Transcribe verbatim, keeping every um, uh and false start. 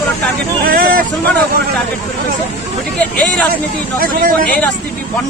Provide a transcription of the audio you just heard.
Target কৰি লৈছে, মুছলমানসকলক টাৰ্গেট কৰি লৈছে। গতিকে এই ৰাজনীতি নচলিব, এই ৰাজনীতি বন্ধ।